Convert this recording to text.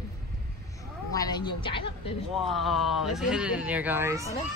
Ngoài này nhiều trái lắm. Wow, it's hidden in here, guys.